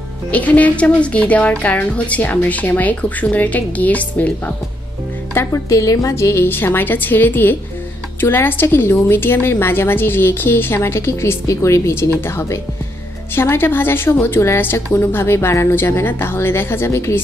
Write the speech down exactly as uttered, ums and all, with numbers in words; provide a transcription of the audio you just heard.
এখানে এক চামচ ঘি দেওয়ার কারণ হচ্ছে আমরা সেমাইয়ে খুব সুন্দর একটা ঘিয়ের স্মেল পাবো। তারপর তেলের মাঝে এই সেমাইটা ছেড়ে দিয়ে চুলা রাসটাকে লো মিডিয়ামের মাঝামাঝি রেখে এই সেমাইটাকে ক্রিস্পি করে ভেজে নিতে হবে। সেমাইটা ভাজার সময় চুলা রাসটা কোনোভাবেই বাড়ানো যাবে না, তাহলে দেখা যাবে ক্রিস্পি।